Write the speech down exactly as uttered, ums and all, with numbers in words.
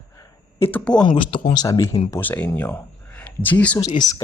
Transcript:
Ito po ang gusto kong sabihin po sa inyo. Jesus is